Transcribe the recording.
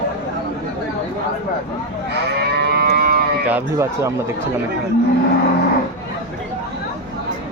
গাভী বাছুর আমরা দেখছিলাম এখানে।